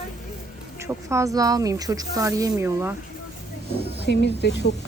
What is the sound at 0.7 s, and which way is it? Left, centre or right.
A woman's voice, centre.